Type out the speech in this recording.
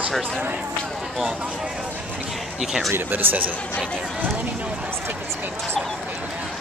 Person. Well, you can't read it, but it says it right there. Let me know when those tickets go.